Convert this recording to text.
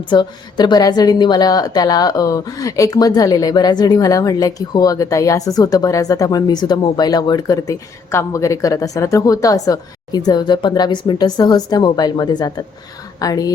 तर बऱ्याच जणींनी मला त्याला एकमत झालेलं आहे. बऱ्याच जणी मला म्हणल्या की हो अगं ताई, असंच होतं बऱ्याचदा, त्यामुळे मी सुद्धा मोबाईल अवॉइड करते काम वगैरे करत असताना. तर होतं असं की जवळजवळ 15-20 मिनटं सहज त्या मोबाईलमध्ये जातात. आणि